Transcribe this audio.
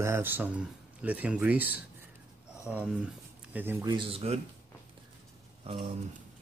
Have some lithium grease. Lithium grease is good.